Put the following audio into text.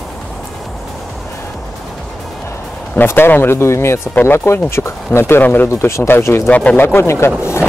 На втором ряду имеется подлокотничек, на первом ряду точно так же есть два подлокотника.